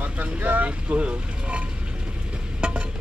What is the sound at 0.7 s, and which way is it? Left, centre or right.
Speech, right.